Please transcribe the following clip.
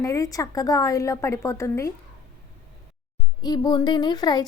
అనేది చక్కగా ఆయిల్లో పడిపోతుంది. ఈ బూందీని ఫ్రై.